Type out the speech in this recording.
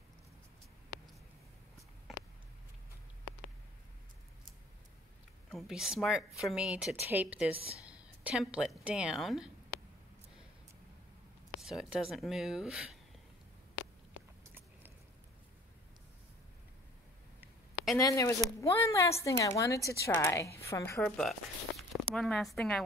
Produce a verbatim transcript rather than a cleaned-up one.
It would be smart for me to tape this template down so it doesn't move. And then there was one last thing I wanted to try from her book. One last thing I